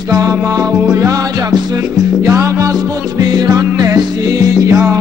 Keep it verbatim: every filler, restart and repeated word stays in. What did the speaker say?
İslam'a uyacaksın. Ya mazbut bir annesin ya.